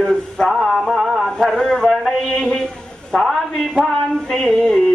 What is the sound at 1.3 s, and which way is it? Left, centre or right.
A man's voice, centre.